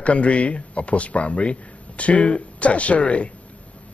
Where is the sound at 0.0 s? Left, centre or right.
Left.